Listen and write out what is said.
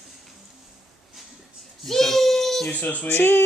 You so sweet.